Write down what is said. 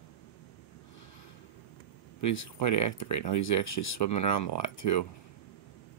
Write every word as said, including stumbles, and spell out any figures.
But he's quite active right now. He's actually swimming around a lot too.